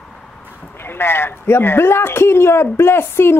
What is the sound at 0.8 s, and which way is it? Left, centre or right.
Speech, left.